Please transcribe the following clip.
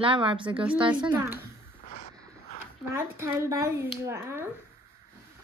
Neler var bize göstersene. Var bir tane daha yüz var.